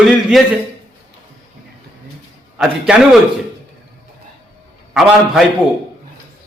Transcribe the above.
দলিল দিয়েছে। আজকে কেন বলছে আমার ভাইপো?